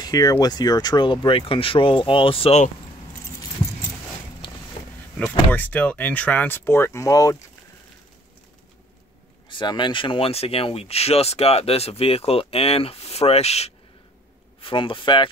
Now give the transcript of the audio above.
Here with your trailer brake control also. And of course, still in transport mode. As I mentioned, once again, we just got this vehicle in fresh from the factory.